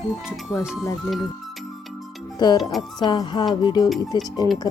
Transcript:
खूप चिकू असे लागलेले. तर आजचा हा व्हिडिओ इथेच एंड.